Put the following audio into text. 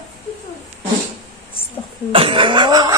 Astagfirullah.